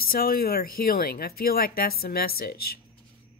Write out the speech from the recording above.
Cellular healing. I feel like that's the message.